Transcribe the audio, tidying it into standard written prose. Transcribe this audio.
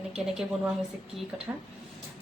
কেনেকৈ বনোৱা হৈছে, কি কথা।